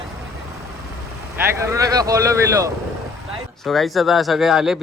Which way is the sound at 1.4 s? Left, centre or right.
Centre.